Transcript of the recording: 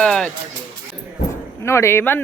ನೋಡಿ ಬಂದ.